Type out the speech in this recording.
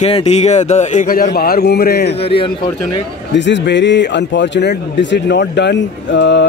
ठीक है, 1000 बाहर घूम रहे हैं। Very unfortunate. This is very unfortunate. This is not done.